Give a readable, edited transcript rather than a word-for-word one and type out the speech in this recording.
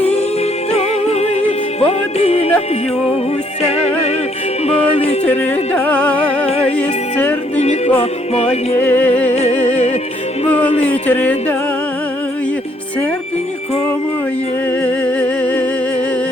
Той води нап'юся, болить, ридає серденько моє, болить, ридає серденько моє.